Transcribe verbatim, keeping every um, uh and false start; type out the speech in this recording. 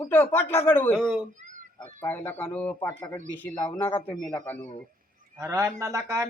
कुठं पाटलाकडे होय? हो. अरे काय लकानो, पाटलाकडे बिशी लावू नका तुम्ही लकानो. अरे अण्णाला का?